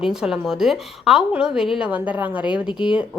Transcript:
அப்படின்னு சொல்லும் போது அவங்களும் வெளியில் வந்துடுறாங்க. ரேவதிக்கு.